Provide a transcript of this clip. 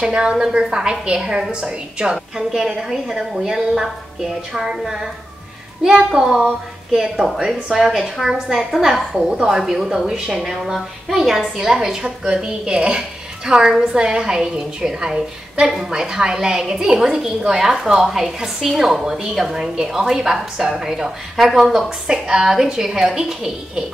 Chanel No. 5 嘅香水樽，近鏡你哋可以睇到每一粒嘅 charm 啦。呢一個嘅袋，所有嘅 charms 咧，真係好代表到 Chanel 咯。因為有陣時咧，佢出嗰啲嘅 charms 咧係完全係即係唔係太靚嘅。之前好似見過有一個係 casino 嗰啲咁樣嘅，我可以擺幅相喺度，係一個綠色啊，跟住係有啲奇奇。